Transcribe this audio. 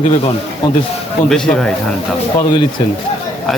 দিবে কোন 29? বেশি ভাই ধানের দাম। কত করে নিচ্ছেন?